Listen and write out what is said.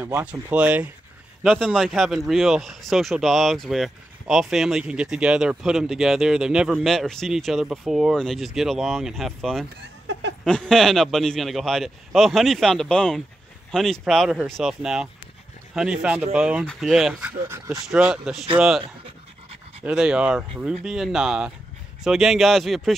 And watch them play. Nothing like having real social dogs where all family can get together, put them together. They've never met or seen each other before, and they just get along and have fun. Now Bunny's gonna go hide it. Oh, Honey found a bone. Honey's proud of herself now. Honey found a bone. Yeah, the strut, the strut. There they are, Ruby and Nod. So again, guys, we appreciate.